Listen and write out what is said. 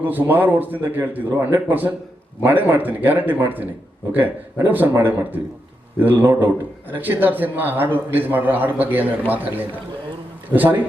ಸುಮಾರು ವರ್ಷದಿಂದ ಕೇಳ್ತಿದ್ರು. 100% ಮಾಡೇ ಮಾಡ್ತೀನಿ, ಗ್ಯಾರಂಟಿ ಮಾಡ್ತೀನಿ. ಓಕೆ, 100% ಮಾಡೇ ಮಾಡ್ತೀವಿ, ಇದ್ರಲ್ಲಿ ನೋ ಡೌಟ್. ರಕ್ಷಿತ್ ಅವ್ರ ಸಿನಿಮಾ ಹಾಡು ರಿಲೀಸ್ ಮಾಡ್ರೋ, ಹಾಡು ಬಗ್ಗೆ ಏನಾದ್ರು ಮಾತಾಡಲಿ ಅಂತ. ಸಾರಿ.